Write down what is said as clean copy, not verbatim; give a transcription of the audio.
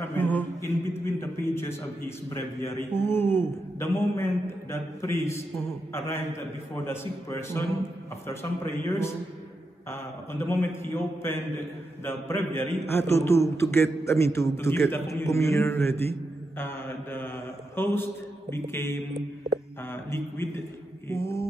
In between the pages of his breviary. Oh. The moment that priest arrived before the sick person, after some prayers, on the moment he opened the breviary to get, I mean, to get give the communion ready. The host became liquid.